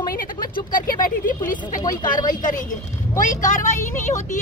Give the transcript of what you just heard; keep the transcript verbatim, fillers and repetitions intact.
महीने तक मैं चुप करके बैठी थी, पुलिस इस पे कोई कार्रवाई करेगी, कोई कार्रवाई नहीं होती।